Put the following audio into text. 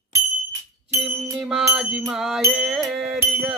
चिमणी माझी माहेरी ग.